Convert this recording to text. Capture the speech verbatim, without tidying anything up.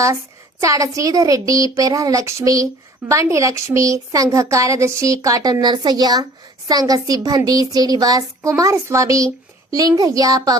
చాడ శ్రీధర్ రెడ్డి, పెరాల లక్ష్మి, బండి లక్ష్మి, సంఘ కార్యదర్శి కాటం నరసయ్య, సంఘ సిబ్బంది శ్రీనివాస్, కుమారస్వామి, లింగయ్య.